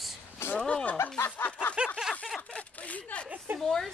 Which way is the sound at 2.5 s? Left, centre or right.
Left.